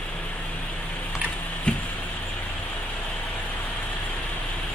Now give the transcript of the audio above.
(no speech)